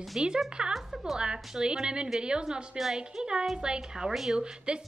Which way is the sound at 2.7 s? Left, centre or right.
Centre.